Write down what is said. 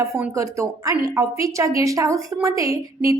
Phone करतो आणि ऑफिसच्या गेस्ट हाऊसमध्ये.